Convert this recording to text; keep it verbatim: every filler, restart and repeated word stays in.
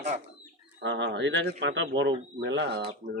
হ্যাঁ হ্যাঁ, এটাকে পাটা বড় মেলা আপনি।